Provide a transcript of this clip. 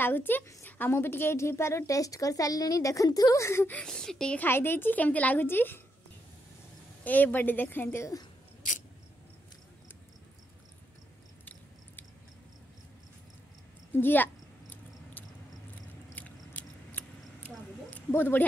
ଲାଗୁଛି। ଆଉ ମୁଁ ବି ଟିକେ ଏଇଠି ପାରୁ ଟେଷ୍ଟ କରିସାରିଲିଣି, ଦେଖନ୍ତୁ ଟିକେ ଖାଇଦେଇଛି କେମିତି ଲାଗୁଛି। ଏ ବଡ଼ି ଦେଖନ୍ତୁ। ଜିରା ବହୁତ ବଢ଼ିଆ।